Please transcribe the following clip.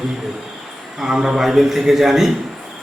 আর আমরা বাইবেল থেকে জানি।